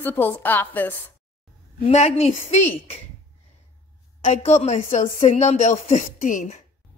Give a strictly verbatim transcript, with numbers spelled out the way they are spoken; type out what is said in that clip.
Principal's office. Magnifique! I got myself the number fifteen.